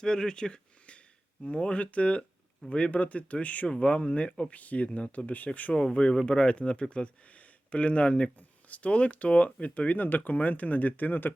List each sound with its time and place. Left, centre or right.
0.0 s speech: centre
4.5 s speech: left
5.7 s speech: centre; by 11.3 s left